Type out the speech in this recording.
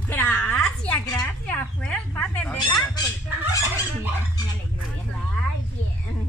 Gracias, gracias, pues, pasen delante. Ay, me alegro verla. Ay, bien.